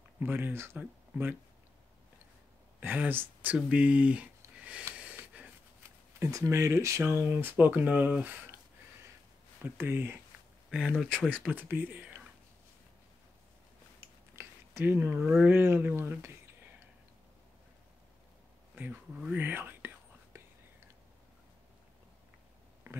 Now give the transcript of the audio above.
But it's like, but it has to be intimated, shown, spoken of. But they had no choice but to be there. Didn't really want to be there. They really didn't want to be there.